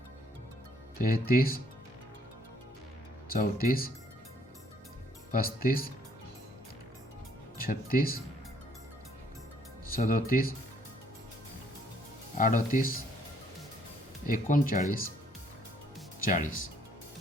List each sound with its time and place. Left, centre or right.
0.9 s speech: left
3.2 s speech: left
5.3 s speech: left
7.6 s speech: left
9.9 s speech: left
12.4 s speech: left
14.3 s speech: left
16.2 s speech: left